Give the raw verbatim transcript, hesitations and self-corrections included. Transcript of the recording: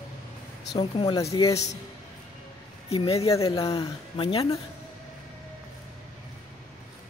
Son como las diez y media de la mañana.